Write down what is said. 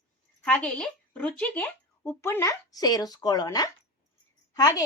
ಹಾಗೆ ಇಲ್ಲಿ ರುಚಿಗೆ ಉಪ್ಪನ್ನ ಸೇರಿಸ್ಕೊಳ್ಳೋಣ. ಹಾಗೆ.